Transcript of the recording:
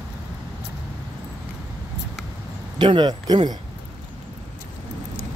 Give me that. Give me that.